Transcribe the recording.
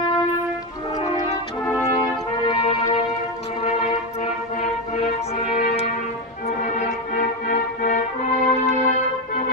(no speech)